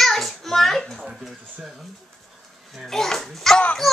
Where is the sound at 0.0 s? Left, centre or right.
Centre.